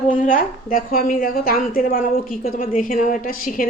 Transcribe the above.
বন্ধুরা দেখো, আমি দেখো আম তেল বানাবো কী করে, তোমরা দেখে নাও, এটা শিখে।